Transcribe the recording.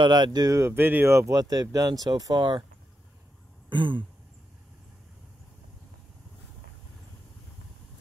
Thought I'd do a video of what they've done so far.